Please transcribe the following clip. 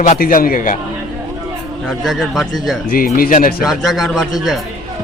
বাতিজা আমি কাকা। রাজ্জাকের বাতিজা? জি, মিজানের ছেলে। রাজ্জাক আর বাতিজা।